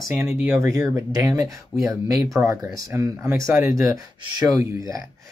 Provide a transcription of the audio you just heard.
Sanity over here, but damn it, we have made progress, and I'm excited to show you that.